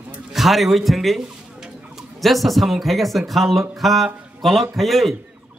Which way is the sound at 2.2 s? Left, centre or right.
Centre.